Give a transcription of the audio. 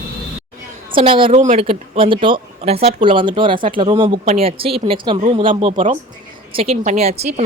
So நாங்கள் room எடுக்க வந்துட்டோம், ரெசார்ட்குள்ளே வந்துட்டோம். ரெசார்ட்டில் ரூமை புக் பண்ணியாச்சு. இப்போ நெக்ஸ்ட் நம்ம ரூமு தான் போக போகிறோம். செக்இன் பண்ணியாச்சு. இப்போ.